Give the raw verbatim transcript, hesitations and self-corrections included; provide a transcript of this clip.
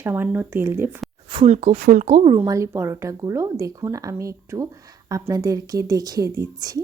সামান্য তেল দিয়ে ফুলকো ফুলকো রুমালি পরোটাগুলো দেখুন, আমি একটু আপনাদেরকে দেখিয়ে দিচ্ছি।